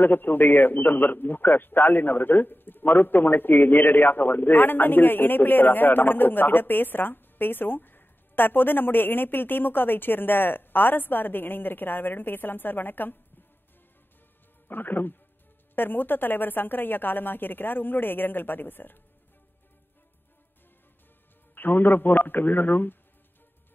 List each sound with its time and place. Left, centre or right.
0.0 s a man's voice: left
14.7 s a man's voice: left
21.5 s a man's voice: left